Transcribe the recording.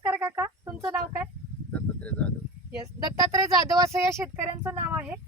नमस्कार काका, तुमचं नाव काय? दत्तात्रय जाधव. येस, दत्तात्रय जाधव असं या शेतकऱ्यांचं नाव आहे.